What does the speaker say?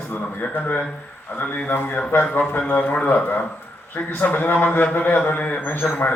ನಮಗೆ. ಯಾಕಂದ್ರೆ ಅದರಲ್ಲಿ ನಮಗೆ FIR copy ಎಲ್ಲ ನೋಡಿದಾಗ ಶ್ರೀಕೃಷ್ಣ ಭಜನಾ ಮಂದಿರ ಅಂತಲೇ ಅದರಲ್ಲಿ ಮೆನ್ಷನ್ ಮಾಡಿ.